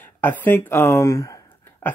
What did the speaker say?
I think